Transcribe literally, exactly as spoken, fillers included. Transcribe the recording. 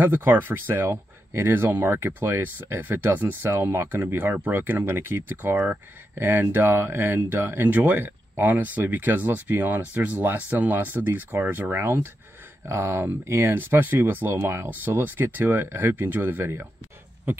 Have the car for sale. It is on Marketplace. If it doesn't sell, I'm not gonna be heartbroken. I'm gonna keep the car and, uh, and, uh, enjoy it, honestly, because let's be honest, there's less and less of these cars around, um, and especially with low miles. So let's get to it. I hope you enjoy the video.